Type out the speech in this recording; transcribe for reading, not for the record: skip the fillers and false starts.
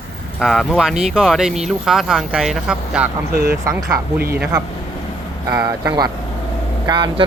เมื่อวานนี้ก็ได้มีลูกค้าทางไกลนะครับ จากอำเภอสังขบุรีนะครับ จังหวัด กาญจ